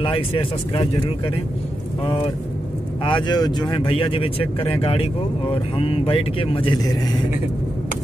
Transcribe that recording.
Like share subscribe जरूर करें। और आज जो है भैया जी भी चेक करें गाड़ी को और हम बैठ के मज़े ले रहे हैं।